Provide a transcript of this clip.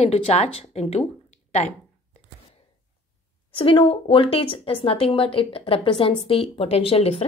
Into charge into time. So we know voltage is nothing but it represents the potential difference.